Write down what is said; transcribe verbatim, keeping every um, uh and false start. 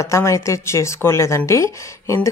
వ్రతం అయితే చేసుకోలేదండి. ఎందుకు?